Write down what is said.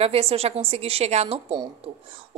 Pra ver se eu já consegui chegar no ponto.